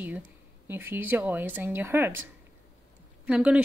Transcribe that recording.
You infuse your oils and your herbs. I'm going to